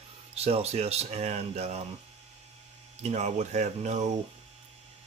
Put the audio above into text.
Celsius, and you know, I would have no